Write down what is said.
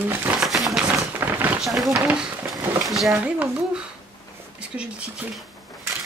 J'arrive au bout. J'arrive au bout. Est-ce que j'ai le ticket?